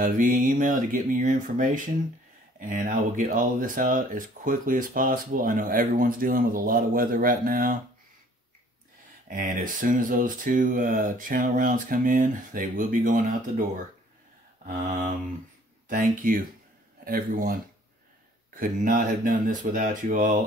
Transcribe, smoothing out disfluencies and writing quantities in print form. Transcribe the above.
Via email to get me your information, and I will get all of this out as quickly as possible. I know everyone's dealing with a lot of weather right now. And as soon as those two channel rounds come in, they will be going out the door. Thank you, everyone. Could not have done this without you all.